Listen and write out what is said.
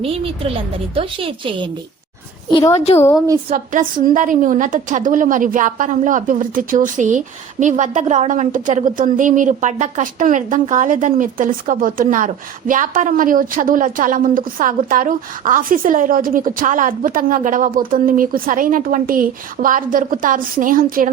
మీ మిత్రులందరితో share చేయండి. ఈరోజు మీ స్వప్న సుందరి మీ ఉన్నత చదువులు మరియు వ్యాపారంలో అభివృద్ధి చూసి మీ వద్దకు రావడం అంటూ జరుగుతుంది. మీరు పడ్డ కష్టం వ్యర్థం కాలేదని మీరు తెలుసుకోబోతున్నారు. వ్యాపారం మరియు చదువులో చాలా ముందుకు సాగుతారు. ఆఫీసులో ఈరోజు మీకు చాలా అద్భుతంగా గడవబోతుంది. మీకు సరైనటువంటి వారు దొరుకుతారు. స్నేహం చేయడం.